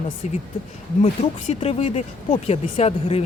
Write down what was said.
Від Дмитрук всі три види по 50 гривень.